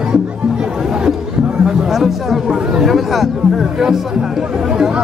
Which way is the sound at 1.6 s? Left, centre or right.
Centre.